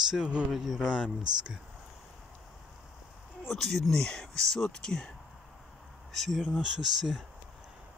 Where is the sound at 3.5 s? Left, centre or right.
Centre.